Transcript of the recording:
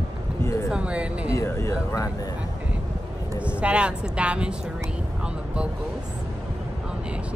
Yeah. Somewhere in there. Yeah, around there. Okay. Shout out to Diamond Cherie on the vocals on there. She